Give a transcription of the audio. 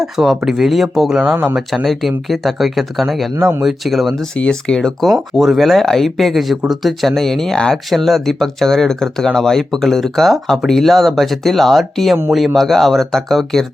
So அப்படி வெளியே போகலைன்னா நம்ம சென்னை டீமுக்கே தக்க வைக்கிறதுக்கான என்ன முயற்சிகளை வந்து சிஎஸ்கே எடுக்கும்? ஒருவேளை ஐ பேக்கேஜ் கொடுத்து சென்னை அணி ஆக்ஷனில் தீபக் சஹரை எடுக்கிறதுக்கான வாய்ப்புகள் இருக்கா? அப்படி இல்லாத பட்சத்தில் ஆர்டிஎம் மூலியமாக அவரை தக்க வைக்கிறதுக்கு.